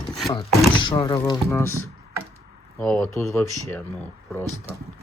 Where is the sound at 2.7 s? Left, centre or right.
Centre.